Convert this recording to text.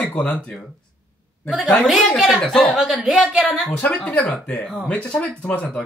いこう、なんていうん？もうだからレアキャラ、そう。わかる、レアキャラな。もう喋ってみたくなって、めっちゃ喋って友達になったわ。